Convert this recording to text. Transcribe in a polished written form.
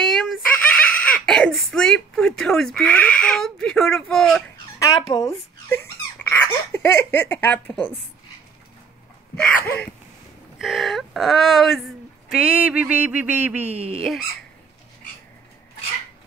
And sleep with those beautiful, beautiful apples. Apples. Oh, baby, baby, baby.